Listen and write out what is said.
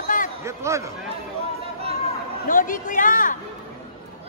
Get one. No di kuya.